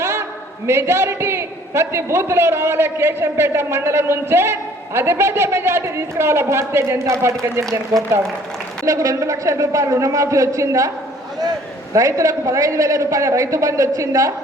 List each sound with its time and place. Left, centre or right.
0.0 s a sound: right
0.7 s a man's voice: right
11.9 s a man's voice: right